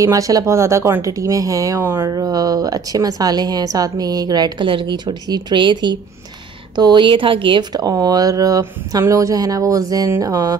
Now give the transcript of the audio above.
माशाल्लाह बहुत ज़्यादा क्वांटिटी में है और अच्छे मसाले हैं। साथ में एक रेड कलर की छोटी सी ट्रे थी। तो ये था गिफ्ट। और हम लोग जो है ना वो उस दिन।